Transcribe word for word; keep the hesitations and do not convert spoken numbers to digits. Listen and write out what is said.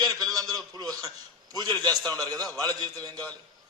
కానీ పిల్లలందరూ పూ- పూజలు చేస్తా ఉన్నారు కదా, వాళ్ళ జీవితం ఏం కావాలి?